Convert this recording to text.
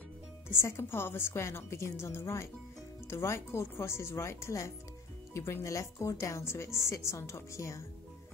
The second part of a square knot begins on the right. The right cord crosses right to left. You bring the left cord down so it sits on top here.